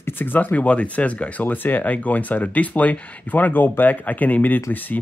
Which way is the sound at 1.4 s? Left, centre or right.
Left.